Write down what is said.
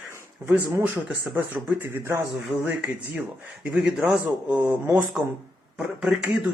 Ви змушуєте себе зробити відразу велике діло. І ви відразу мозком прикидуєте.